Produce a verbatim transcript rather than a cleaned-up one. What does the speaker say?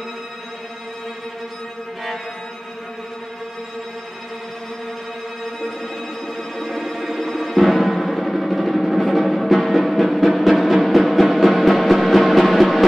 (no speech)